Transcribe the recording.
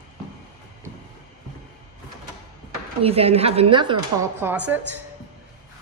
We then have another hall closet.